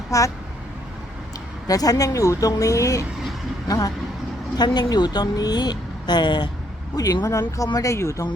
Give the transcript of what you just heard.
พัด แต่ฉันยังอยู่ตรงนี้ นะคะ ฉันยังอยู่ตรงนี้ แต่ผู้หญิงคนนั้นเขาไม่ได้อยู่ตรง